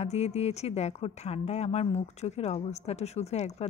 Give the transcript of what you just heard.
দিয়ে দিয়েছি। দেখো ঠান্ডায় আমার মুখ চোখের অবস্থাটা শুধু একবার।